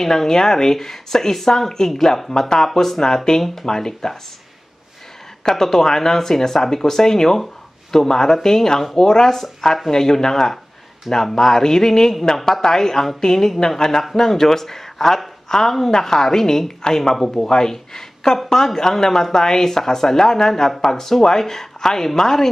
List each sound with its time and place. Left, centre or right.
0.0 s speech: centre
5.4 s a woman's voice: centre